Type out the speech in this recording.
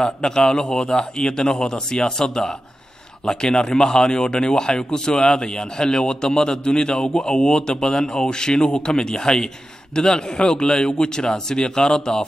Dhaqaalahooda iyo danahooda siyaasadda. Laakiin arrimahani oo dhani waxay ku soo aadayaan xilli wadamada dunida ugu awooda badan oo Shiinuhu ka mid yahay dadaal xoog le ay ugu jiraan sidii qaaradda.